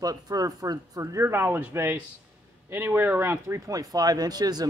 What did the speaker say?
But for your knowledge base, anywhere around 3.5 inches in